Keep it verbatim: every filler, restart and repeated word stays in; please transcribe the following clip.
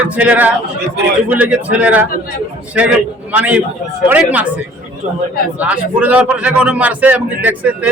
ছেলেরা, যুবলীগের ছেলেরা সে মানে অনেক মারছে। লাশ পড়ে যাওয়ার পরে সে অনেক মারছে এবং দেখছে।